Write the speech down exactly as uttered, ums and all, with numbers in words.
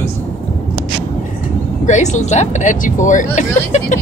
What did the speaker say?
Grace was laughing at you for it. Really?